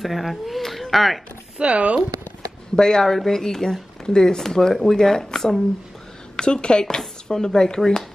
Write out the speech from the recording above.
Say hi. All right, so Bae already been eating this, but we got some 2 cakes from the bakery.